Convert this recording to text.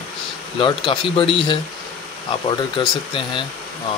Lot काफ़ी बड़ी है, आप ऑर्डर कर सकते हैं।